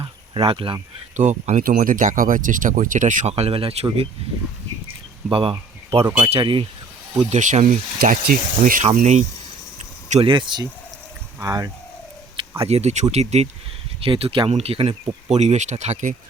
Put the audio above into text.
রাখলাম। তো আমি তোমাদের দেখাবার চেষ্টা করছি, এটা সকালবেলার ছবি। বাবা বড় কাচারির উদ্দেশ্যে আমি যাচ্ছি, আমি সামনেই চলে এসেছি। আর আজ যেহেতু ছুটির দিন, সেহেতু কেমন কি এখানে পরিবেশটা থাকে।